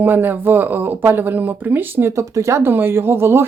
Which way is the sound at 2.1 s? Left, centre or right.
Right.